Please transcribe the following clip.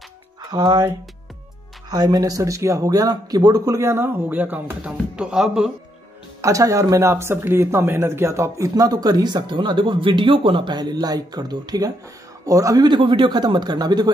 हाय हाय मैंने सर्च किया, हो गया ना, कीबोर्ड खुल गया ना, हो गया काम खत्म। तो अब अच्छा यार, मैंने आप सबके लिए इतना मेहनत किया तो आप इतना तो कर ही सकते हो ना। देखो वीडियो को ना पहले लाइक कर दो, ठीक है। और अभी भी देखो वीडियो खत्म मत करना, अभी देखो।